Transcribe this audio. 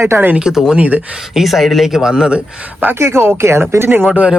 ആയിട്ടാണ് എനിക്ക് തോന്നിയത് ഈ സൈഡിലേക്ക് വന്നത്. ബാക്കിയൊക്കെ ഓക്കെയാണ്. പിന്നെ ഇങ്ങോട്ട്.